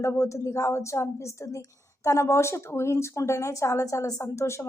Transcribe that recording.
ఉండబోతుంది కావచ్చు అనిపిస్తుంది. తన భవిష్యత్ ఊహించుకుంటేనే చాలా చాలా సంతోషం.